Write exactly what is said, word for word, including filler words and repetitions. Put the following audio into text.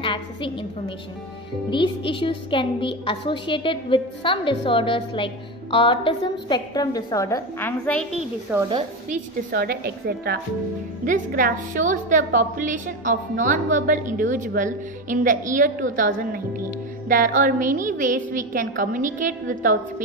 Accessing information. These issues can be associated with some disorders like autism spectrum disorder, anxiety disorder, speech disorder, et cetera. This graph shows the population of non-verbal individual in the year two thousand nineteen. There are many ways we can communicate without speaking.